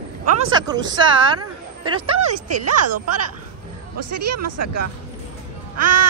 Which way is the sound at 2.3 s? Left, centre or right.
Right.